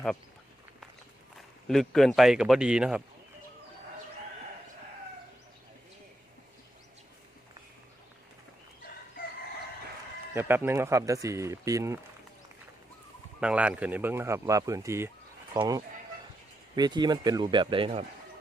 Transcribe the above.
ครับ ลึกเกินไปก็บ่ดีนะครับ เดี๋ยวแป๊บนึงนะครับเดี๋ยวสิปีน นั่งร้านขึ้นในเบิ้งนะครับ ว่าพื้นที่ของ เวทีมันเป็นรูปแบบใดนะครับ